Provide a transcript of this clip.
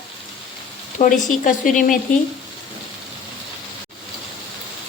थोडीशी कसुरी मेथी.